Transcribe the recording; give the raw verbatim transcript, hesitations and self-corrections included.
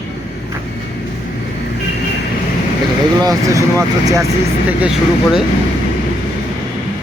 দেখুন, এগুলো হচ্ছে শুধুমাত্র চ্যাসিস থেকে শুরু করে।